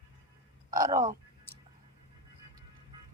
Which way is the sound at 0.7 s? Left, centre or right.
Centre.